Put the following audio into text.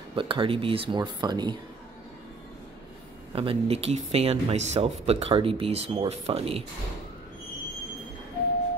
But Cardi B is more funny. I'm a Nicki fan myself, but Cardi B's more funny.